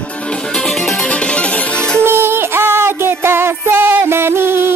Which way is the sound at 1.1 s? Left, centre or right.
Centre.